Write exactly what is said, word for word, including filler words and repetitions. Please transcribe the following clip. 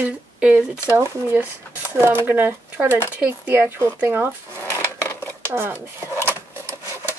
Is itself. Let me just, so I'm gonna try to take the actual thing off. Um,